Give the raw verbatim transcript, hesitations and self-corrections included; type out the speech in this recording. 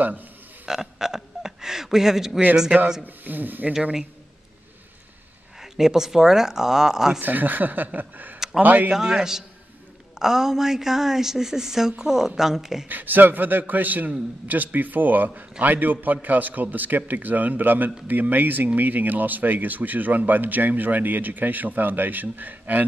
We have we have Schönen Tag. Skeptics in Germany. Naples, Florida. Ah, awesome. Oh my Hi, India. Gosh. Oh my gosh, this is so cool. Danke. So for the question just before, I do a podcast called The Skeptic Zone, but I'm at the amazing meeting in Las Vegas, which is run by the James Randi Educational Foundation, and.